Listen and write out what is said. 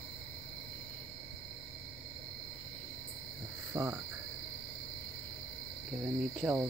The fuck? Giving me chills.